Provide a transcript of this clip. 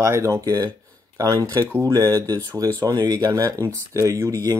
Donc, quand même très cool de s'ouvrir ça. On a eu également une petite UD Game.